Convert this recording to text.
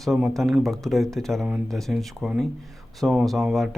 So మొత్తానికి భక్తులు అయితే చాలా మంది దర్శించుకొని సో స్వామివారి.